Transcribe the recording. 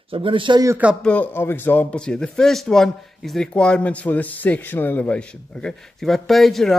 So I'm going to show you a couple of examples here. The first one is the requirements for the sectional elevation. Okay, so if I page around